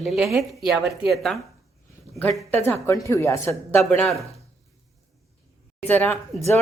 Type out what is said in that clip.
आहेत. यावरती आता घट्ट झाकण ठेवूया, असं दबणार. जरा जड.